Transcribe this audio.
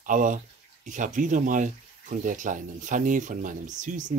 Aber ich habe wieder mal von der kleinen Fanny, von meinem süßen